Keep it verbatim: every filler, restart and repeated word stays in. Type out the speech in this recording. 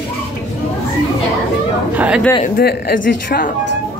Uh, the, the, is he trapped?